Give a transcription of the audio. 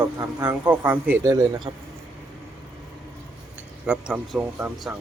อบถามทางข้อความเพจได้เลยนะครับ รับทำทรงตามสั่ง